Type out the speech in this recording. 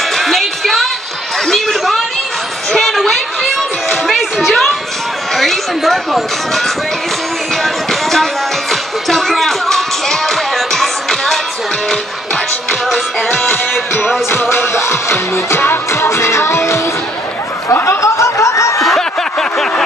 Nate Scott, Nima Devani, Hannah Wakefield, Mason Jones, or Ethan Burkholz. Tough, tough crowd. Oh, oh, oh, oh, oh, oh.